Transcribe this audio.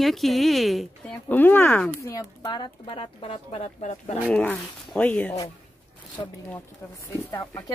Aqui. Tem a Vamos lá. Cozinha, barato, barato, barato, barato, barato, barato. Vamos lá. Olha. Ó, deixa eu abrir um aqui pra vocês. Tá? Aqui.